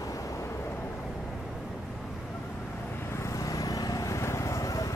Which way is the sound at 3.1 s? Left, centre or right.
Left.